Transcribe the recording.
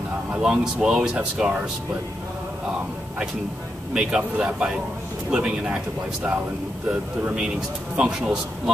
My lungs will always have scars, but I can make up for that by living an active lifestyle, and the remaining functional